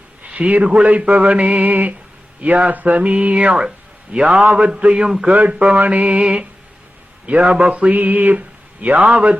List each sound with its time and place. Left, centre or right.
0.3 s speech: right
5.7 s mantra: right
6.2 s speech: centre